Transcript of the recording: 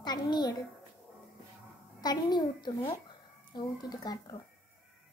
தண்ணி ஊற்றணும். ஊற்றிட்டு காட்டுறோம்.